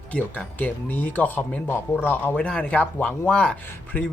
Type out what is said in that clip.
เกี่ยวกับเกมนี้ก็คอมเมนต์บอกพวกเราเอาไว้ได้นะครับ หวังว่าพรี